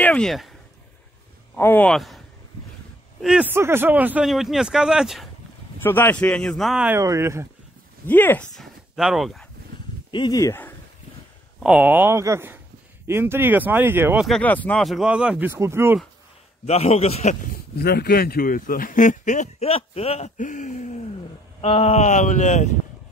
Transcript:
Деревне. Вот. И, сука, чтобы что-нибудь мне сказать, что дальше я не знаю. Есть дорога. Иди. О, как интрига, смотрите, вот как раз на ваших глазах без купюр дорога заканчивается. А, блядь.